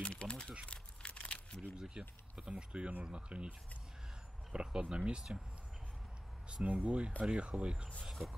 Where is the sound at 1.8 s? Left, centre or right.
Centre.